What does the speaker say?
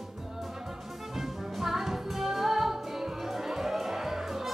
I was looking.